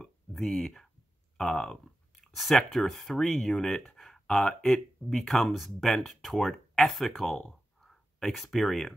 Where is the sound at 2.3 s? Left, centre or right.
Centre.